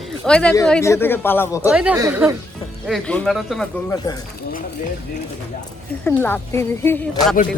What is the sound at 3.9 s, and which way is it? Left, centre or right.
Speech, centre.